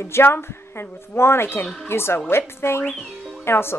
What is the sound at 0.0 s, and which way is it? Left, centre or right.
A woman's voice, left.